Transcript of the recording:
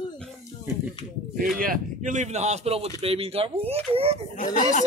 Dude, yeah, you're leaving the hospital with the baby in the car. At least.